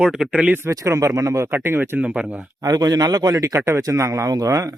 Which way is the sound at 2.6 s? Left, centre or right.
Right.